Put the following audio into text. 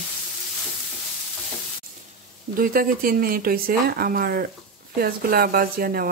2 থাকি 3 মিনিট অইছে আমার পিয়াজগুলা ভাজিয়া নেওয়া।